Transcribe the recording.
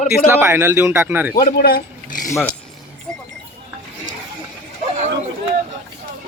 30ला final देऊन टाकणार आहे. बघा.